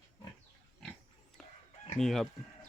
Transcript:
นี่ครับ